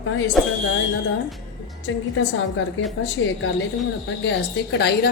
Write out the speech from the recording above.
آپاں اس طرح دا ایہناں دا چنگی طرح صاف کر کے آپاں چھیک کر لئے تے ہن آپاں گیس تے کڑاہی۔